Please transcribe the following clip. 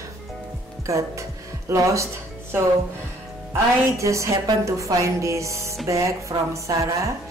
got lost. So I just happened to find this bag from Zara.